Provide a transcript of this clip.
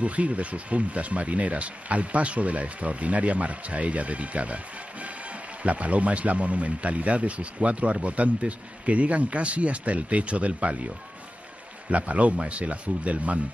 Crujir de sus juntas marineras al paso de la extraordinaria marcha a ella dedicada. La paloma es la monumentalidad de sus cuatro arbotantes que llegan casi hasta el techo del palio. La paloma es el azul del manto.